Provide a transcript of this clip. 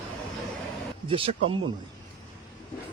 যে সে কম্ব নয়।